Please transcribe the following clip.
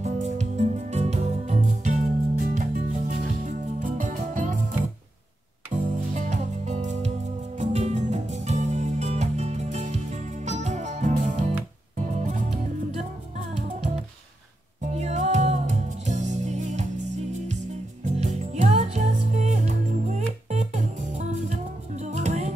You're just feeling seasick. You're just feeling weak. When